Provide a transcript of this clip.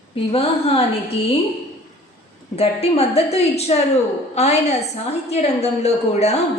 వివాహానికి గట్టి మద్దతు ఇచ్చారు. ఆయన సాహిత్య రంగంలో కూడా.